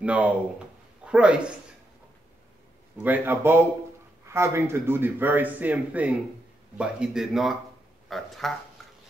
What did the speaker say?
Now, Christ went about having to do the very same thing, but he did not attack.